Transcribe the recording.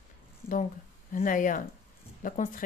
Donc هنايا la.